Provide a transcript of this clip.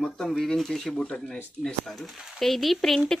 మొత్తం వీవింగ్ చేసి బూట నేస్తారు. ఇది ప్రింట్.